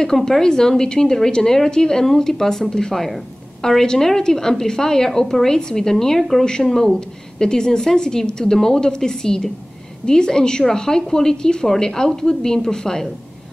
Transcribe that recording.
A comparison between the regenerative and multipulse amplifier. A regenerative amplifier operates with a near Gaussian mode that is insensitive to the mode of the seed. This ensures a high quality for the output beam profile.